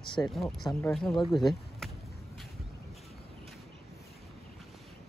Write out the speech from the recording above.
Set oh, sunrise bagus eh.